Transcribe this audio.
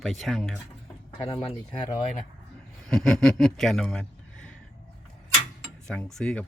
ไปชั่งครับ ค่าน้ำมันอีก500นะ การน้ำมัน สั่งซื้อกับ